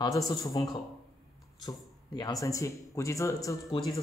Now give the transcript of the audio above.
然后这是出风口，出扬声器，估计这。